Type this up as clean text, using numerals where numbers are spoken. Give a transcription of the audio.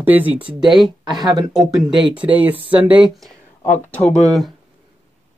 Busy. Today, I have an open day. Today is Sunday, October.